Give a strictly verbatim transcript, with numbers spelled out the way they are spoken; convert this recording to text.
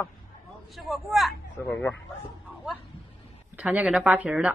吃火锅。吃火锅。好啊。常见搁这扒皮儿的。